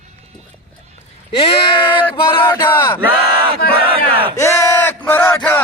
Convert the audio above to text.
एक मराठा, लाख मराठा, एक मराठा.